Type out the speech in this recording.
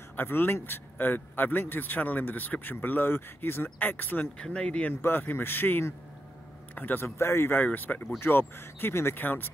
I've linked his channel in the description below. He's an excellent Canadian burpee machine who does a very, very respectable job keeping the counts.